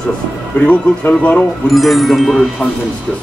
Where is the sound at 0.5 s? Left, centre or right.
Left.